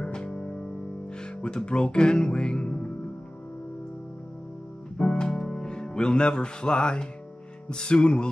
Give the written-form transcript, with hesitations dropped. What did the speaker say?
With a broken wing. We'll never fly, and soon we'll